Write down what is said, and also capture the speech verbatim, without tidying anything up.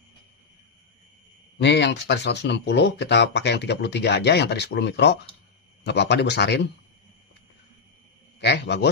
Ini yang tadi seratus enam puluh, kita pakai yang tiga puluh tiga aja, yang tadi sepuluh mikro. Nggak apa-apa dibesarin. Oke, bagus.